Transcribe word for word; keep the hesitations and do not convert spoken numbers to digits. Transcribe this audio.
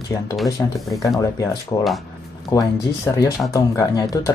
Ujian tulis yang diberikan oleh pihak sekolah. Koenji serius atau enggaknya itu.